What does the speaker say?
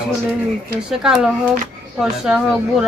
হলে হইতো, সে কালো হোক, ফর্সা হোক, বুড়া।